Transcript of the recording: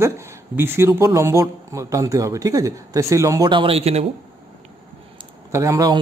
বিসির উপর লম্ব টানতে হবে, ঠিক আছে? তাই সেই লম্বটা আমরা এঁকে নেব। তাহলে আমরা।